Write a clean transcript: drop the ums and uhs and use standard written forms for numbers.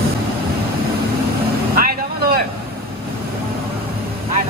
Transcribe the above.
Hai đó rồi. Hai.